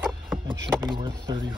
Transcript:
It should be worth 30.